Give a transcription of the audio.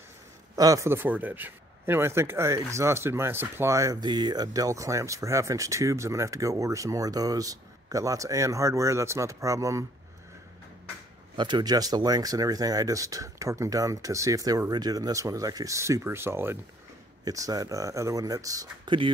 For the forward edge. Anyway, I think I exhausted my supply of the Dell clamps for half-inch tubes. I'm gonna have to go order some more of those. Got lots of AN hardware, that's not the problem. I have to adjust the lengths and everything. I just torqued them down to see if they were rigid, and this one is actually super solid. It's that other one that's could use.